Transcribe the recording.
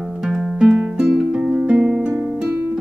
(no speech)